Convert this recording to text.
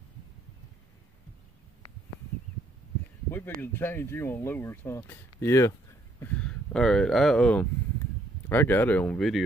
We fixing to change you on lures, huh? Yeah. All right, I got it on video.